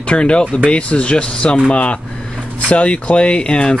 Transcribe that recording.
Turned out the base is just some celluclay and